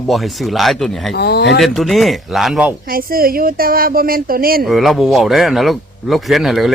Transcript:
บ่ให้ซื้อหลายตัวนี้ให้เด่นตัวนี้หลานเว้า ให้ซื้ออยู่แต่ว่าบ่แม่นตัวเน้น เออเราบ่เว้าได้อันนั้นเราเขียนให้เลย